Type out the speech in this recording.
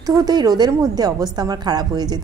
হতো এই রোদের মধ্যে অবস্থা আমার খারাপ হয়ে যেত।